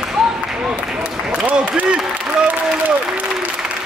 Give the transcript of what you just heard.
Bravo Pete. Bravo oğlum.